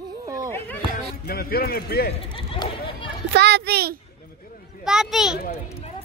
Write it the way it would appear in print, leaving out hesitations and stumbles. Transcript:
Le metieron el pie. Papi. Papi.